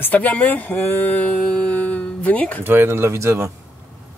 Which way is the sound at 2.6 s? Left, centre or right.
Right.